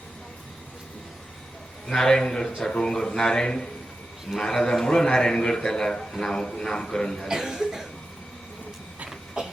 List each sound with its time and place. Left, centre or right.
1.9 s a man's voice: centre
7.3 s speech: centre
9.0 s a sound: centre